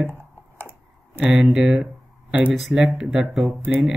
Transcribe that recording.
And I will select the top plane.